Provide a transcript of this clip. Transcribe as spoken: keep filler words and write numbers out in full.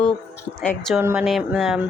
একজন মানে।